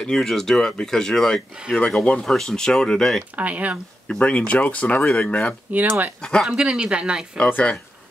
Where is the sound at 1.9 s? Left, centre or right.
Centre.